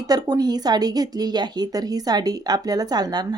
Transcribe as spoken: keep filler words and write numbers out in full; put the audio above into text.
इतर कोणीही साडी घेतलेली आहे तर ही साडी आपल्याला चालणार नाही.